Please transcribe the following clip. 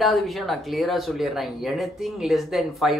ரெண்டாவது விஷயம் நான் கிளியராக சொல்லிடுறேன், anything less than 5.